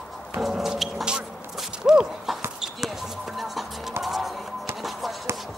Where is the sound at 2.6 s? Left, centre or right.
Centre.